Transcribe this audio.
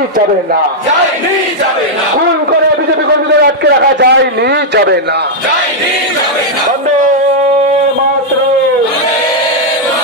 যাবে না। খুন করে বিজেপি কর্মীদের আটকে রাখা যায়নি, যাবে না। বন্দে মাতরম।